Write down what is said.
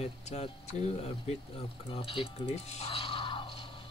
Tattoo, a bit of graphic glitch.